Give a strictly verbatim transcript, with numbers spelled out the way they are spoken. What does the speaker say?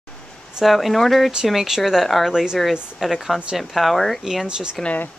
So in order to make sure that our laser is at a constant power, Ian's just gonna